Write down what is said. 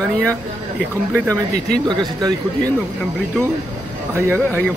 Y es completamente distinto, acá se está discutiendo con amplitud, hay